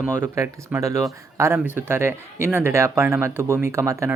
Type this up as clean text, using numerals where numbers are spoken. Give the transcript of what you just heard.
ಅವರು ಪ್ರಾಕ್ಟೀಸ್ ಮಾಡಲು ಆರಂಭಿಸುತ್ತಾರೆ. ಇನ್ನೊಂದೆಡೆ ಅಪರ್ಣ ಮತ್ತು ಭೂಮಿಕಾ ಮಾತನಾಡುತ್ತಾರೆ.